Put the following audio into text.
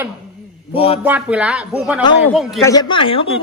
ผู้บอสพุ่นละ ผู้เพิ่นเอาไปวงกิน ก็เฮ็ดมาให้เฮาเบิ่ง